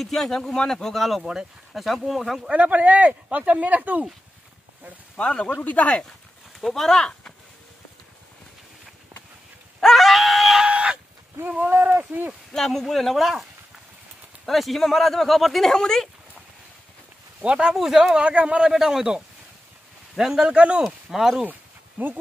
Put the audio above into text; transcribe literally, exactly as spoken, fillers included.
ત્યાં શંકુ માને ભોગ આલો પડે. શંકુ શંકુ એટલે પણ એ પક્ષ મેરે તું મારા લગો તૂટી જાય તો પારા. કી બોલે રે સિંહ? એટલે હું બોલે નબળા, તને સિંહમાં મારા તમે ખબર પડતી નહીં? હમુદી કોટા બુ છે વાગે મારા બેટા હોય તો જંગલ કનું મારું. મૂકું.